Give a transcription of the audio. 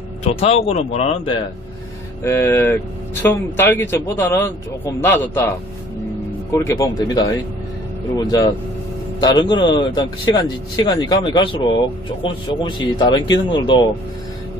좋다고는 못하는데 처음 달기 전보다는 조금 나아졌다. 그렇게 보면 됩니다. 그리고 이제 다른 거는 일단 시간이 가면 갈수록 조금씩 조금씩 다른 기능들도.